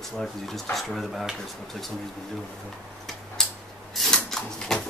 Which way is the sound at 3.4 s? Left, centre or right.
Centre.